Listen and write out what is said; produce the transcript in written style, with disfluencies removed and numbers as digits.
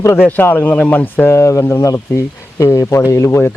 പ്രദേശ ആളുകൾ എന്ന് പറഞ്ഞാൽ മത്സ്യബന്ധനം നടത്തി പുഴയിൽ പോയൊക്കെ.